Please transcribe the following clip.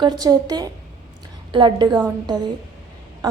ఒకరి చేతి లడ్డుగా ఉంటుంది.